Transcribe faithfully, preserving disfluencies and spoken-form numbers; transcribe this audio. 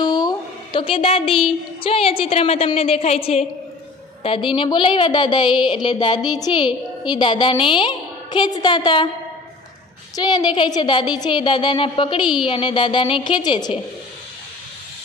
તો કે દાદી. જો અહીંયા ચિત્રમાં તમને દેખાય છે, દાદીને બોલાવ્યા દાદાએ, એટલે દાદી છે એ દાદાને ખેંચતા હતા. જો અહીંયા દેખાય છે, દાદી છે એ દાદાને પકડી અને દાદાને ખેંચે છે.